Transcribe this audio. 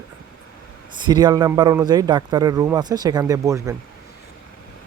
Serial number অনুযায়ী ডাক্তারের room আছে, সেখান দিয়ে বসবেন।